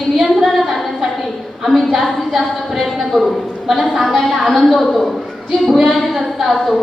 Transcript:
नियंत्रणात आणण्यासाठी आम्ही जास्तीत जास्त प्रयत्न करू. मला सांगायला आनंद होतो, जी भुयारी रस्ता असो.